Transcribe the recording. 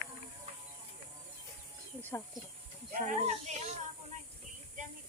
Sako. Salad.